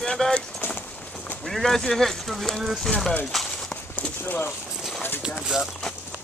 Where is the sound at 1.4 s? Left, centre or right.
Centre.